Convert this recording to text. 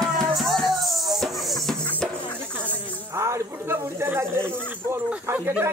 ఆడి పుట్టుక పుడితే పోను.